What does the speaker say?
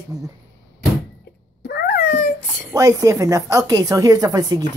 Burnt! Well, it's safe enough. Okay, so here's the first thing you do.